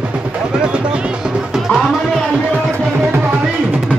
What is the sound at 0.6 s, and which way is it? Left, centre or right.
Music, centre.